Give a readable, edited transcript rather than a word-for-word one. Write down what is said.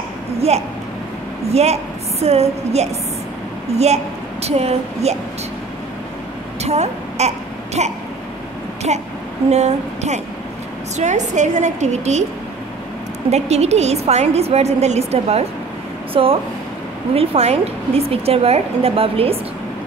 Ye, yes, yes, yet, yet, T, A, T, T, N, 10. Students, here is an activity. The activity is find these words in the list above. So we will find this picture word in the above list.